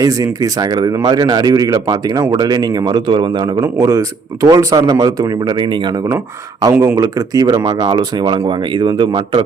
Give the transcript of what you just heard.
Size increase ஆகிறது, இந்த மாதிரியான அறிகுறிகளை பார்த்தீங்கன்னா உடனே நீங்கள் மருத்துவர் வந்து அணுகணும். ஒரு தோல் சார்ந்த மருத்துவ நிபுணரையும் நீங்கள் அணுகணும். அவங்க உங்களுக்கு தீவிரமாக ஆலோசனை வழங்குவாங்க. இது வந்து மற்ற